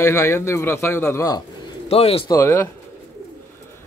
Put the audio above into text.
Na jednym wracają na dwa. To jest to, nie?